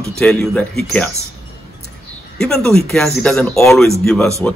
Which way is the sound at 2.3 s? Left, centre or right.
Centre.